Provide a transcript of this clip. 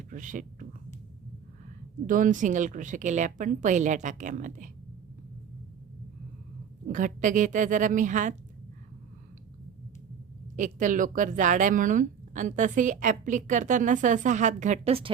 Crochet two. दोन single crochet केले आपण पहिल्या टाक्यामध्ये. घट्ट घेत आहे जरा मी हात, एक तर लोकर जाड आहे म्हणून आणि तसंही ॲप्लिक करताना सहसा हात घट्टच.